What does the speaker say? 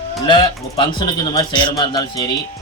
இல்லை உங்கள் ஃபங்க்ஷனுக்கு இந்த மாதிரி செய்கிற மாதிரி இருந்தாலும் சரி.